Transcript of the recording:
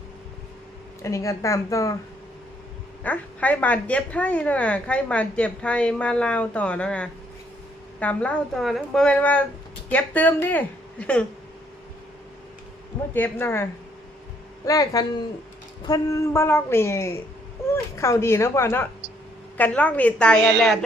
อันนี้ก็ตามต่อ อ่ะใครบาดเจ็บไทยเนาะค่ะใครบาดเจ็บไทยมาลาวต่อเนาะค่ะ ตามลาวต่อนะบ่แม่นว่าเก็บเติมดิ บ่เจ็บเนาะค่ะ แรกคันเพิ่นบ่ล็อกนี่อุ้ยเข้าดีเนาะพ่อเนาะ กันล็อกนี่ตายอะแลด